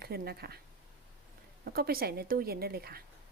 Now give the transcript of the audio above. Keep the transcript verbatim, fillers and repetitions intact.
ขึ้นนะคะ แล้วก็ไปใส่ในตู้เย็นได้เลยค่ะ